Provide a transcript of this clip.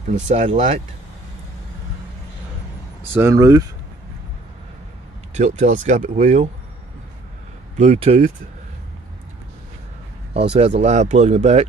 And the side light, sunroof, tilt telescopic wheel, Bluetooth. Also has a live plug in the back.